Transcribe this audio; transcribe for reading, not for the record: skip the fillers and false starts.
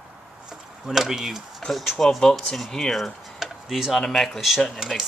Whenever you put 12 volts in here, these automatically shut and it makes